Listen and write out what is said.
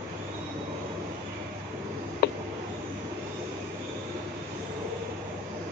(no speech)